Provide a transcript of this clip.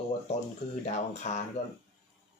ตัวตนคือดาวอังคารก็